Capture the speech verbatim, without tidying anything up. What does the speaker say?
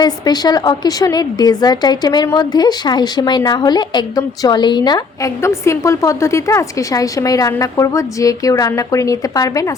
Special অকেশনে dessert আইটেমের মধ্যে শাহি সেমাই না হলে একদম চলেই না। একদম সিম্পল পদ্ধতিতে আজকে শাহি সেমাই রান্না করব, যে কেউ রান্না করে নিতে পারবেন।